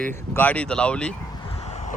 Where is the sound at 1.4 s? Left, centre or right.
Centre.